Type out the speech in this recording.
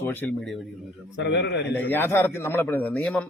Social media വഴിയുള്ള യാഥാർത്ഥ്യം നമ്മളെപ്പോഴും നിയമം.